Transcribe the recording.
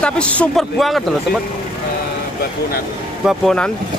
Tapi super banget loh, teman. Babonan. Babonan.